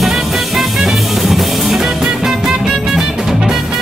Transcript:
(no speech)